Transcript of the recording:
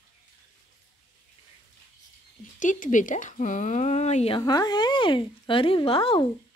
Teeth बेटा, हाँ यहाँ है। अरे वाह।